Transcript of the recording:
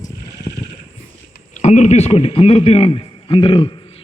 అందరూ తీసుకోండి, అందరూ తినండి, అందరూ.